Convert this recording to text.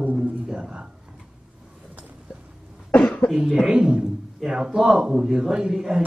من إجابة. العلم إعطاؤه لغير أهل.